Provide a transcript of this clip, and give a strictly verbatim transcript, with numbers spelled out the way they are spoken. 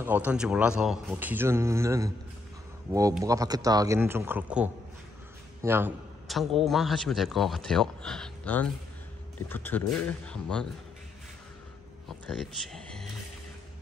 어떤지 몰라서 뭐 기준은 뭐 뭐가 바뀌었다 하기는 좀 그렇고 그냥 참고만 하시면 될 것 같아요. 일단 리프트를 한번 up해야겠지.